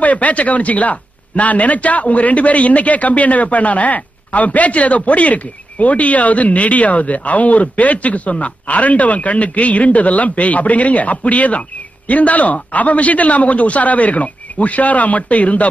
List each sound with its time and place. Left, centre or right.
0.0 s a man's voice: left